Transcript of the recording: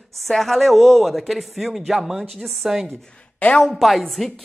Serra Leoa, daquele filme Diamante de Sangue. É um país riquíssimo.